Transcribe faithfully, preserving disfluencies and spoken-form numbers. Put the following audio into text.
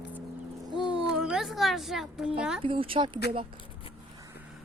Oo, nasıl karşı yaptın ya? Bak bir de uçak gidiyor bak.